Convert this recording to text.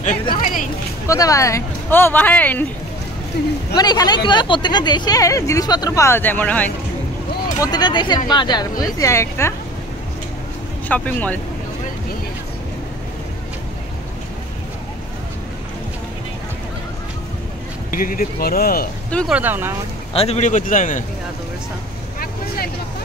কোথায় বাহরাইন? ও বাহরাইন, মানে এখানে কি বলে প্রত্যেকটা দেশের জিনিসপত্র পাওয়া যায় মনে হয়, প্রত্যেকটা দেশের বাজার, বুঝেছি, একটা শপিং মল। করো, তুমি করে দাও না আমাকে। আমি তো ভিডিও করতে চাই না।